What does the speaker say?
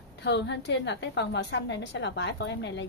Thường hơn trên là cái phần màu xanh này nó sẽ là vải, còn em này là.